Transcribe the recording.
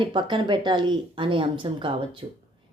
పక్కన పెట్టాలి అనే అంశం కావచ్చు.